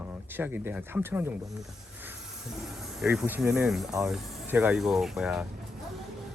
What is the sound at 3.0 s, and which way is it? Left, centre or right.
Speech, centre.